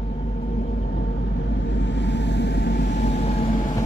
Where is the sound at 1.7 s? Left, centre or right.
Left.